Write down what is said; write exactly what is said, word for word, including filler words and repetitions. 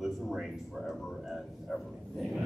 Lives and reigns forever and ever. Amen.